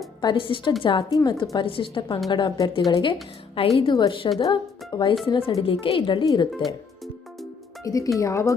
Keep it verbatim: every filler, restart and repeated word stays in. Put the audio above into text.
ಪರಿಶಿಷ್ಟ ಜಾತಿ ಮತ್ತು ಪರಿಶಿಷ್ಟ ಪಂಗಡ ಅಭ್ಯರ್ಥಿಗಳಿಗೆ ಐದು ವರ್ಷದ ವಯಸ್ಸಿನ ಸಡಿಲಿಕೆ ಇದರಲ್ಲಿ ಇರುತ್ತೆ. ಇದಕ್ಕೆ ಯಾವ.